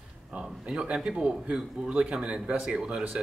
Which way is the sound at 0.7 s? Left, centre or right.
Centre.